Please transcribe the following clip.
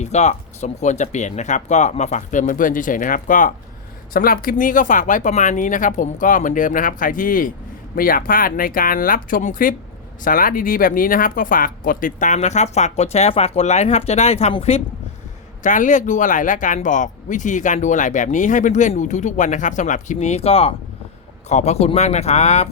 ก็สมควรจะเปลี่ยนนะครับ ก็มาฝากเตือนเพื่อนๆเฉยๆนะครับ ก็ สำหรับคลิปนี้ก็ฝากไว้ประมาณนี้นะครับ ผมก็เหมือนเดิมนะครับ ใครที่ไม่อยากพลาดในการรับชมคลิปสาระดีๆ แบบนี้นะครับ ก็ฝากกดติดตามนะครับ ฝากกดแชร์ฝากกดไลค์นะครับ จะได้ทำคลิป การเลือกดูอะไหล่และการบอกวิธีการดูอะไหล่แบบนี้ให้เพื่อนๆดูทุกๆวันนะครับสำหรับคลิปนี้ก็ ขอบพระคุณมากนะครับ